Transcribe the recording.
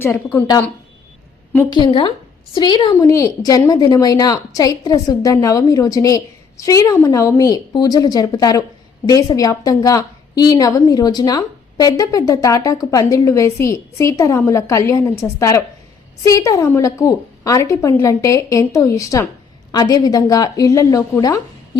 జరుపుకుంటాం. ముఖ్యంగా శ్రీరాముని జన్మదినమైన చైత్ర శుద్ధ నవమి రోజునే శ్రీరామ నవమి పూజలు జరుపుతారు. దేశవ్యాప్తంగా ఈ నవమి రోజున పెద్ద పెద్ద తాటాకు పందిళ్లు వేసి సీతారాముల కళ్యాణం చేస్తారు. సీతారాములకు అరటి పండ్లంటే ఎంతో ఇష్టం. అదేవిధంగా ఇళ్లల్లో కూడా.